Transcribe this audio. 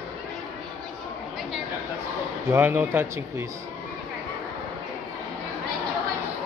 Johan, no touching, please.